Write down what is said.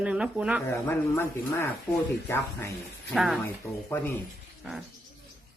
หนึ่งเนาะปูเนาะ เออมันสิมาปูสิจับให้ ค่ะ หน่อยโตกว่านี้ ค่ะ